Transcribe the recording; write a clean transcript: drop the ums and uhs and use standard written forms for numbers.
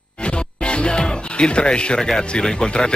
Il trash, ragazzi, lo incontrate.